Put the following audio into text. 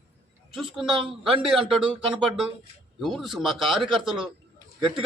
చూసుకుందాం రండి అంటాడు, కనపడ్డు. ఎవరు మా కార్యకర్తలు గట్టిగా.